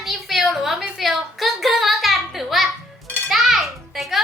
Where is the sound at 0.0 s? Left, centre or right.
Centre.